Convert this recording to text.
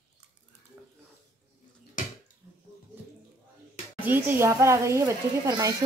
जी तो यहाँ पर आ गई है बच्चों की फरमाइश।